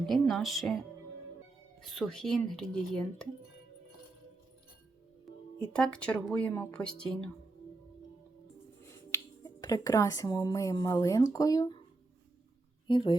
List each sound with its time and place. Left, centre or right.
0.0 s speech: centre
1.9 s speech: centre
5.2 s speech: centre
8.8 s speech: centre
12.9 s speech: centre